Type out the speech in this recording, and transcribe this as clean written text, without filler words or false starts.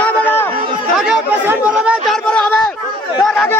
আগে পেশেন্ট বেরোবে, তারপরে হবে, তার আগে।